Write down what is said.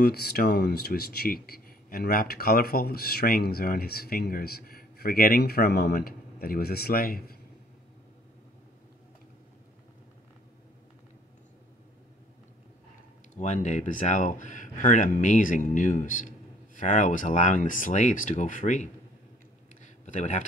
Stones to his cheek and wrapped colorful strings around his fingers, forgetting for a moment that he was a slave. One day, Bezalel heard amazing news. Pharaoh was allowing the slaves to go free, but they would have to